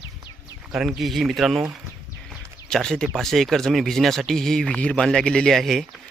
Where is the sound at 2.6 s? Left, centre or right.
Centre.